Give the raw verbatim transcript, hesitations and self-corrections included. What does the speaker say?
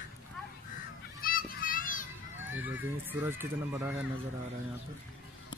ये देखें सूरज कितना बड़ा है नज़र आ रहा है यहाँ पर।